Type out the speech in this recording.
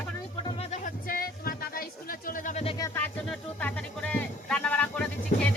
এখন আমি পটল ভাজা হচ্ছে, তোমার দাদা স্কুলে চলে যাবে দেখে তার জন্য একটু তাড়াতাড়ি করে রান্না বান্না করে দিচ্ছি, খেয়ে।